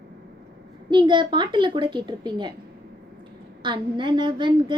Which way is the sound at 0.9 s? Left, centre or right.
Right.